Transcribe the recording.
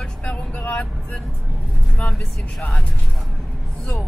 Vollsperrung geraten sind. Das war ein bisschen schade. So,